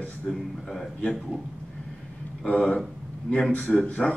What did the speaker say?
XX wieku. Niemcy.